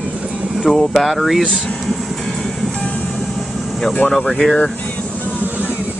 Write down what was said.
Dual batteries. You got one over here.